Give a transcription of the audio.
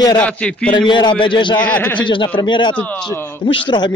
Premiera będziesz, a ty przyjdziesz na premierę, a ty musisz trochę.